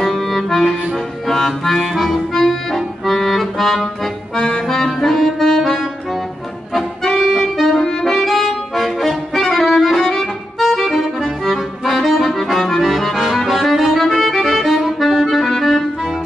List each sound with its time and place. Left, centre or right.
0.0 s music: centre
2.1 s accordion: centre
6.7 s music: centre
14.9 s accordion: centre